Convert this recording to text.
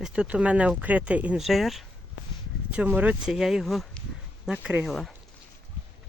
Ось тут у мене укритий інжир. В цьому році я його накрила.